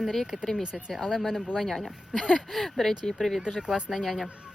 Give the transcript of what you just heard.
Рік і 3 місяці, але в мене була няня. До речі, їй привіт, дуже класна няня.